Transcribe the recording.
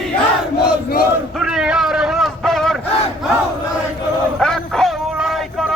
দুনিয়ার মজদুর, এক হও, লড়াই করো।